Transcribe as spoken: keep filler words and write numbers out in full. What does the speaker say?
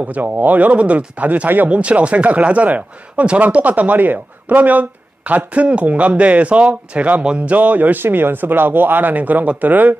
그죠? 여러분들도 다들 자기가 몸치라고 생각을 하잖아요. 그럼 저랑 똑같단 말이에요. 그러면 같은 공감대에서 제가 먼저 열심히 연습을 하고 알아낸 그런 것들을.